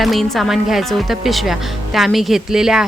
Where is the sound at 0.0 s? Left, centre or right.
Centre.